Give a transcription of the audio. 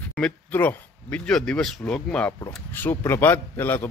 મિત્રો, બીજો દિવસ વ્લોગમાં આપણો સુપ્રભાત. પહેલાં તો.